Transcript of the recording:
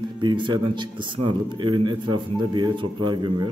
bilgisayardan çıktısını alıp evin etrafında bir yere toprağa gömüyor.